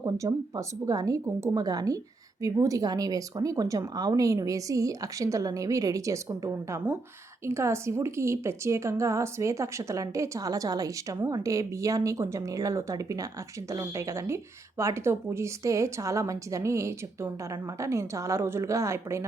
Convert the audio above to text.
కొంచెం పసుపు కానీ కుంకుమ కానీ విభూతి కానీ వేసుకొని కొంచెం ఆవు నెయ్యిని వేసి అక్షింతలు అనేవి రెడీ చేసుకుంటూ ఉంటాము. ఇంకా శివుడికి ప్రత్యేకంగా శ్వేతాక్షతలు అంటే చాలా చాలా ఇష్టము. అంటే బియ్యాన్ని కొంచెం నీళ్ళలో తడిపిన అక్షింతలు ఉంటాయి కదండి, వాటితో పూజిస్తే చాలా మంచిదని చెప్తూ ఉంటారనమాట. నేను చాలా రోజులుగా ఎప్పుడైనా.